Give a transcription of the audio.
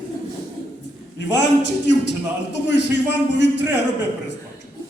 Іван чи дівчина? Але думаю, що Іван, бо він три гроби перескочив.